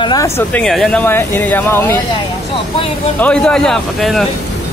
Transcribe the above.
Mana syuting ya? Yang nama ini ya Umi. Oh, itu aja pakai ini.